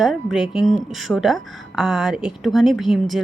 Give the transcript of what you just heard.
Baking soda আর একটুখানি Vim gel.